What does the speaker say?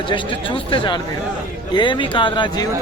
Just చూస్తే చాలు మీరు, ఏమీ కాదురా జీవితం.